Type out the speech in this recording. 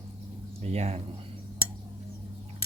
ไปย่าง